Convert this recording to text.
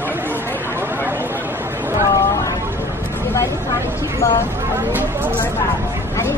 You buy this one cheaper. I need.